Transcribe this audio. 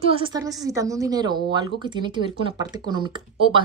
Que vas a estar necesitando un dinero o algo que tiene que ver con la parte económica, o vas